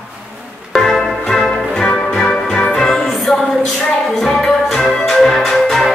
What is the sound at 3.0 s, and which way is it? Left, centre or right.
Music, centre.